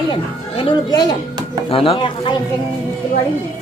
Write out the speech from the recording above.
Yan. Yan, ulog yan. Ano? Kaya kakayan keng kilwaling.